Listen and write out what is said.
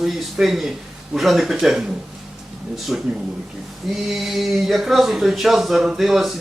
Своїй спині вже не потягну сотню вуликів. І якраз у той час зародилась.